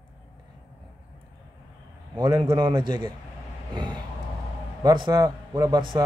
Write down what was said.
Moo leen gënoon a jege. Barça wala Barça.